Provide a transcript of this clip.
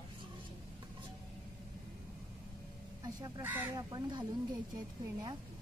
अशा प्रकारे आपण घालून घ्यायचे आहेत फेण्या.